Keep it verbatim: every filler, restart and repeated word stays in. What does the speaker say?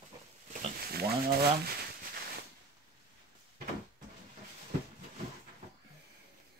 That's one of them.